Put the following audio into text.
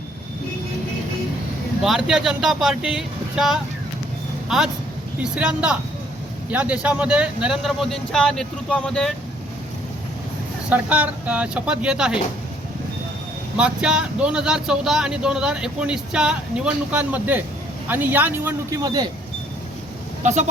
भारतीय जनता पार्टीच्या आज तिसऱ्यांदा या देशामध्ये नरेंद्र मोदींच्या नेतृत्वामध्ये सरकार शपथ घेत आहे. मागच्या 2014 आणि 2019च्या निवडणुकांमध्ये आणि या निवडणुकीमध्ये तसं.